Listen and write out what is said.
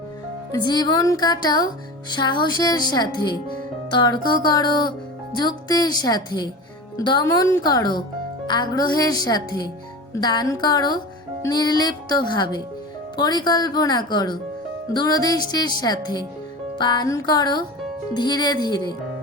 জীবন কাটাও সাহসের সাথে, তর্ক করো যুক্তির সাথে, দমন করো আগ্রহের সাথে, দান করো নির্লিপ্তভাবে, পরিকল্পনা করো দূরদৃষ্টির সাথে, পান করো ধীরে ধীরে।